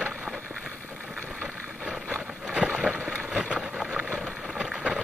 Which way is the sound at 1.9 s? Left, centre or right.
Left.